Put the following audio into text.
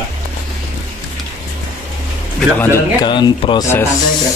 Kita lanjutkan proses.